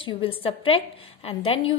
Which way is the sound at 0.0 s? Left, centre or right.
Left.